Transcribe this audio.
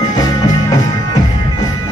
(no speech)